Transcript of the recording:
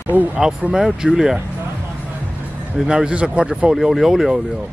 Oh, Alfa Romeo Giulia. Now, is this a Quadrifoglio olio olio olio?